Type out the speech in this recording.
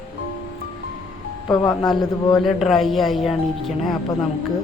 ഇപ്പോൾ നല്ലതുപോലെ ഡ്രൈ ആയാണ് ഇരിക്കണേ. അപ്പോൾ നമുക്ക്